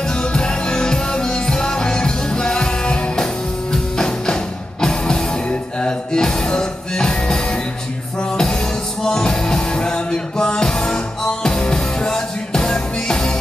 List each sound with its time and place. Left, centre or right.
0.1 s music: centre